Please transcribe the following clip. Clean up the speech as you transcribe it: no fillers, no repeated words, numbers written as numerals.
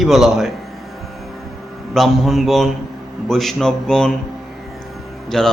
বলা হয়। ব্রাহ্মণগণ, বৈষ্ণবগণ যারা।